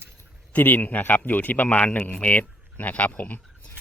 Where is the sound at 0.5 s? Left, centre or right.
Left.